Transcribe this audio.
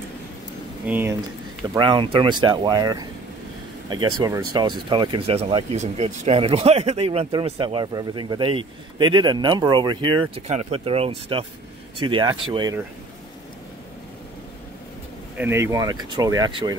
And the brown thermostat wire. I guess whoever installs these Pelicans doesn't like using good stranded wire. They run thermostat wire for everything, but they did a number over here to kind of put their own stuff to the actuator. And they want to control the actuator.